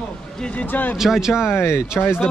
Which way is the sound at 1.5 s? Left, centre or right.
Left.